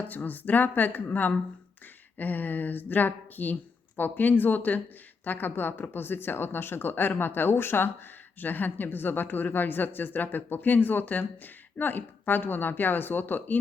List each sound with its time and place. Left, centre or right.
0.1 s a woman's voice: left